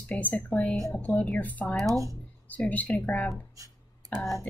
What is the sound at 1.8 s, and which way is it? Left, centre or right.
Speech, right.